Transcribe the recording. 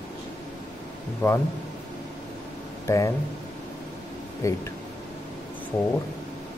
1 10 8 4.